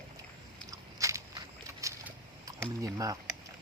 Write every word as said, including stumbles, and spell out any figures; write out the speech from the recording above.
เพราะมันเย็นมาก